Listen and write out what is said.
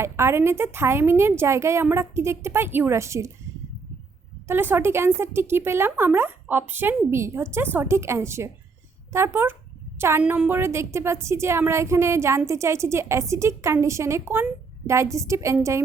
আরএনএতে থায়ামিনের জায়গায় আমরা কি দেখতে পাই? ইউরাসিল। তাহলে সঠিক অ্যান্সারটি কী পেলাম আমরা? অপশান বি হচ্ছে সঠিক অ্যান্সার। তারপর 4 নম্বরে দেখতে পাচ্ছি যে আমরা এখানে জানতে চাইছি যে অ্যাসিডিক কন্ডিশনে কোন ডাইজেস্টিভ এনজাইম।